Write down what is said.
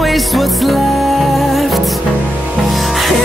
Waste what's left.